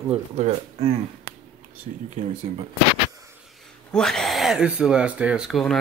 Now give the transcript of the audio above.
Look at that. See, you can't even see, but what? It's the last day of school and I